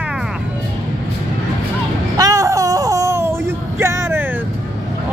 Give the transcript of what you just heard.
Oh, you got it!